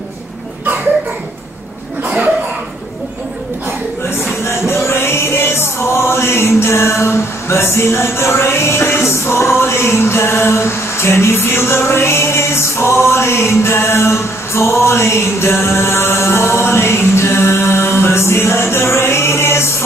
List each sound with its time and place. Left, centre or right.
4.5 s music: left